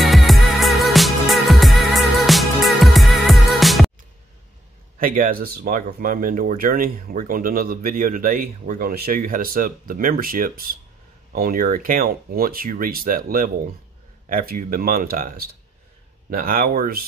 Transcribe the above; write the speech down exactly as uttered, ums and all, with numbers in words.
Hey guys, this is Michael from My Mendor Journey. We're going to do another video today. We're going to show you how to set up the memberships on your account once you reach that level after you've been monetized. Now ours